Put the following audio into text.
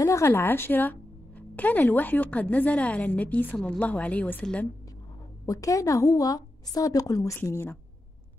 بلغ العاشرة كان الوحي قد نزل على النبي صلى الله عليه وسلم، وكان هو سابق المسلمين.